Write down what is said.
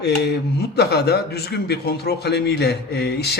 Mutlaka da düzgün bir kontrol kalemiyle iş.